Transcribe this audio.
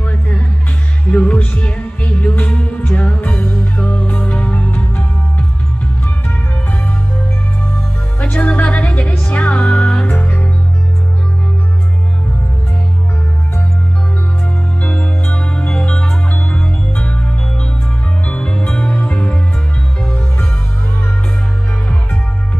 Lu xia cái lu trâu cô. Và cho nó ra đây để xia.